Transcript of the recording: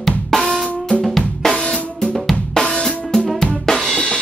(no speech)